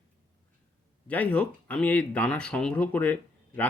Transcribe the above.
যাই হোক, আমি এই দানা সংগ্রহ করে।